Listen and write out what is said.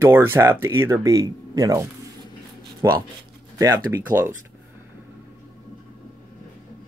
Doors have to either be, you know, well, they have to be closed.